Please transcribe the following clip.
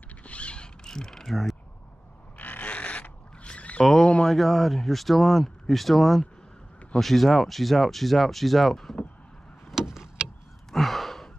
Oh my God, you're still on. You're still on? Oh, she's out. She's out. She's out. She's out.